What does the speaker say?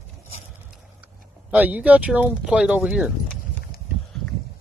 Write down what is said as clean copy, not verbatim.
Hey, you got your own plate over here.